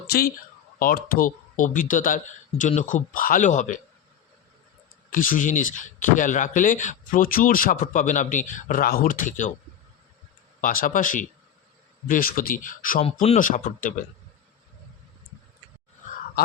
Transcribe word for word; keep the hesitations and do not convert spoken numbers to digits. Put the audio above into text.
হচ্ছেই অর্থ ও বিদ্যতার জন্য খুব ভালো হবে। কিছু জিনিস খেয়াল রাখলে প্রচুর সাপোর্ট পাবেন আপনি রাহুর থেকেও। পাশাপাশি বৃহস্পতি সম্পূর্ণ সাপোর্ট দেবেন।